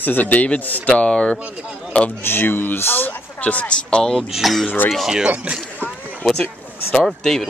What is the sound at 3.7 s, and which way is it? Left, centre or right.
Speech, centre.